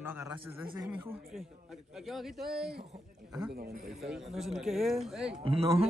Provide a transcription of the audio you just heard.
¿No agarraste de ese, mijo? ¿Qué? Aquí abajito, No sé ni qué es. No.